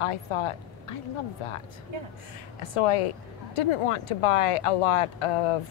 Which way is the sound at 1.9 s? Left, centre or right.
Right.